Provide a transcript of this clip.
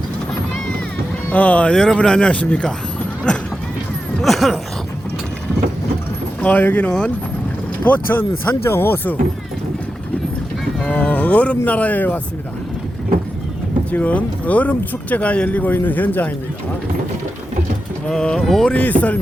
여러분 안녕하십니까? 여기는 포천 산정호수 얼음나라에 왔습니다. 지금 얼음 축제가 열리고 있는 현장입니다. 오리.